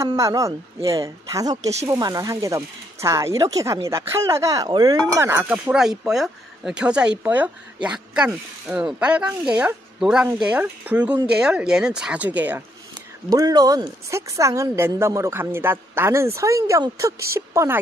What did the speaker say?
3만원, 예, 5개 15만원 한 개 더. 자, 이렇게 갑니다. 칼라가 얼마나, 아까 보라 이뻐요? 겨자 이뻐요? 약간 빨간 계열, 노란 계열, 붉은 계열, 얘는 자주 계열. 물론 색상은 랜덤으로 갑니다. 나는 서인경 특 10번.